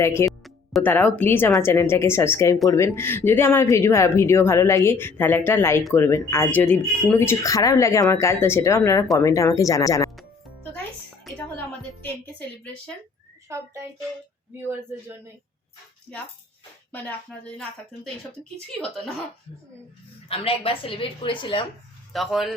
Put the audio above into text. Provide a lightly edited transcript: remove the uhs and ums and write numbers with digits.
দেখেন, তারাও প্লিজ আমার চ্যানেলটাকে সাবস্ক্রাইব করবেন। যদি আমার ভিডিও ভিডিও ভালো লাগে তাহলে একটা লাইক করবেন, আর যদি কোনো কিছু খারাপ লাগে আমার কাজ, তো সেটাও আপনারা কমেন্ট আমাকে জানা। তো গাইস, এটা হলো আমাদের 10K celebration. সবটাই তো ভিউয়ার্সদের জন্যই। ইয়া, মানে আপনারা যদি না থাকতেন তো এইসব তো কিছুই হতো না। আমরা একবার সেলিব্রেট করেছিলাম তখন।